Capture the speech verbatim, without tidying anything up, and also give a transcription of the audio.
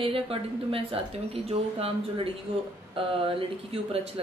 मेरे अकॉर्डिंग तो मैं चाहती हूँ कि जो काम जो लड़की को लड़की के ऊपर अच्छा।